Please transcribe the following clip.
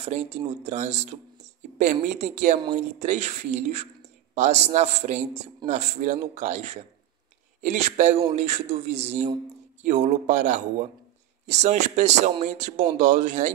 Frente no trânsito e permitem que a mãe de três filhos passe na frente na fila no caixa. Eles pegam o lixo do vizinho que rolou para a rua e são especialmente bondosos na.